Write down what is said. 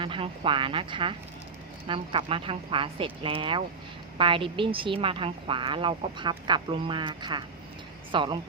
ทางขวานะคะ นำกลับมาทางขวาเสร็จแล้ว ปลายริบบิ้นชี้มาทางขวาเราก็พับกลับลงมาค่ะ สอดลง